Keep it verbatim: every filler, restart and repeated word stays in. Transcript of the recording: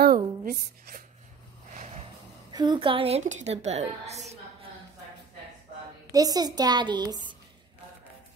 Bows. Who got into the bows? This is Daddy's.